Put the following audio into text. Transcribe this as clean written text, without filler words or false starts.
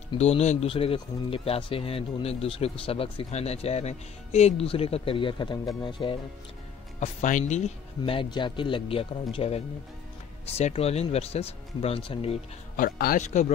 दोनों एक दूसरे के खून के प्यासे हैं, दोनों एक दूसरे को सबक सिखाना चाह रहे हैं, एक दूसरे का करियर ख़त्म करना चाह रहे हैं। अब फाइनली मैच जाके लग गया क्राउन ज्वेल में, Seth Rollins versus Bronson Reed. और आज का।